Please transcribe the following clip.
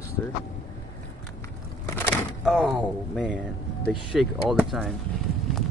Oh man, they shake all the time.